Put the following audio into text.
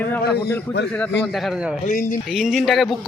আমরা হোটেল খুঁজছি, সেটা তোমার দেখানো যাবে। ইঞ্জিনটাকে বুক।